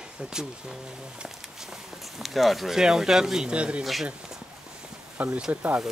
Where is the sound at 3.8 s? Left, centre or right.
Centre.